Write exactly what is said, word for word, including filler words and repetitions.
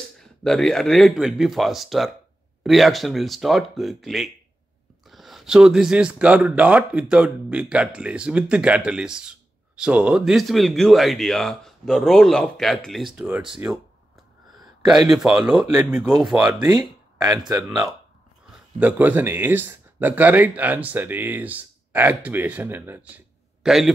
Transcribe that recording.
The rate will be faster. Reaction will start quickly. So this is curve dot without catalyst, with the catalyst. So this will give idea the role of catalyst towards you. Kindly follow. Let me go for the answer now. The question is, the correct answer is activation energy. Kindly